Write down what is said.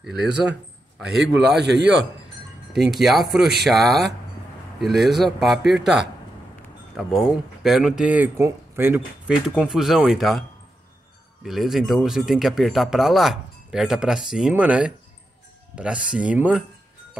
Beleza? A regulagem aí, ó, tem que afrouxar, beleza? Pra apertar, tá bom? Espero não ter feito confusão aí, tá? Beleza? Então você tem que apertar pra lá. Aperta pra cima, né? Pra cima.